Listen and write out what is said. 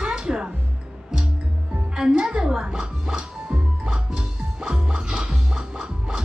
Another one.